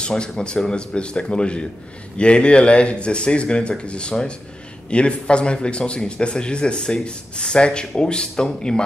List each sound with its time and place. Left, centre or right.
0.0 s a man's voice: centre